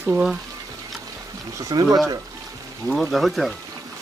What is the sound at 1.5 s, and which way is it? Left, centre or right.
Speech, right.